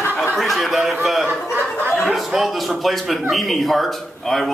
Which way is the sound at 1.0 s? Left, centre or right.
Centre.